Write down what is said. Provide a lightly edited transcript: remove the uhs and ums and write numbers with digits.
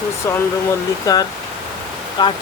চন্দ্রমল্লিকার।